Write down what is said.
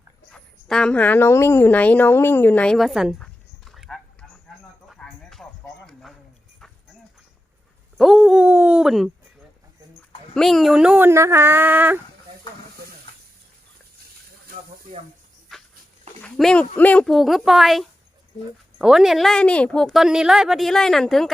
ตามหาน้องมิ่งอยู่ไหน น้องมิ่งอยู่ไหนวะสัน โอ้บุญ มิ่งอยู่นู่นนะคะ มิ่งผูกหรือปล่อย โอ้เนียนเลยนี่ ผูกต้นนี้เลยพอดีเลยนั่นถึง